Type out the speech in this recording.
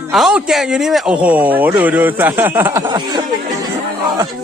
เอ้าแจกอยู่นี่ไหมโอ้โห ดูดูซะ